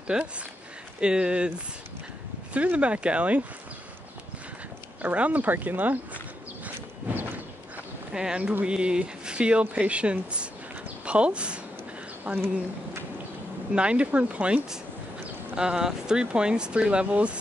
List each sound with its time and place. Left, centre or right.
0.0 s speech: right
2.5 s speech: right
5.0 s speech: right
6.6 s a sound: right
8.1 s speech: centre
13.7 s speech: right
15.5 s speech: centre